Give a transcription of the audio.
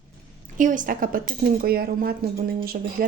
І ось так апетитненько і ароматно вони вже виглядають.